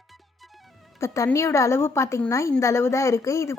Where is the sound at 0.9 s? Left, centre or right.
Centre.